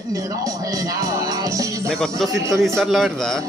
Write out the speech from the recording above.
Me costó sintonizar, la verdad.